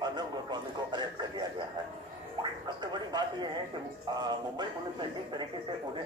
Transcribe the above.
अर्नब गोस्वामी को अरेस्ट कर लिया गया है। सबसे बड़ी बात यह है कि मुंबई पुलिस ने जिस तरीके से उन्हें।